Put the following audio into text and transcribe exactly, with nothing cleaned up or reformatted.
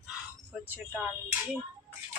হচ্ছে ডাল দিয়ে।